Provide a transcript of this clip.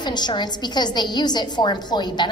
Insurance because they use it for employee benefits.